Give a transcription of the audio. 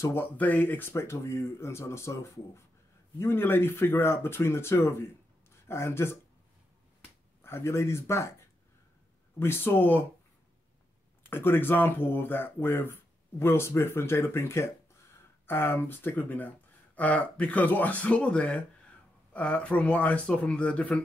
To what they expect of you and so on and so forth. You and your lady figure it out between the two of you and just have your ladies back. We saw a good example of that with Will Smith and Jada Pinkett. Stick with me now. Because what I saw there, from what I saw from the different